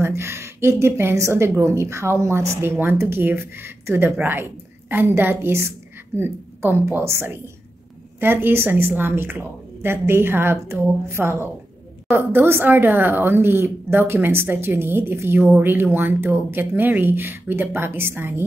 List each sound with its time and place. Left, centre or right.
0.0 s a woman's voice: right